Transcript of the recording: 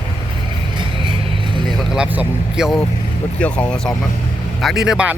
นี่เพิ่นก็รับซ่อมเกี่ยว รถเกี่ยวข้าวก็ซ่อมครับ ตากดินในบ้าน